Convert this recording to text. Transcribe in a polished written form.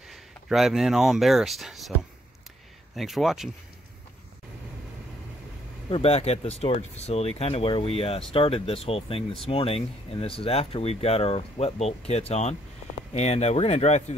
Driving in all embarrassed. So thanks for watching. We're back at the storage facility, kind of where we started this whole thing this morning, and this is after we've got our wet bolt kits on. And we're going to drive through